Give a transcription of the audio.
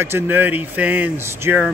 To nerdy fans, Jeremy.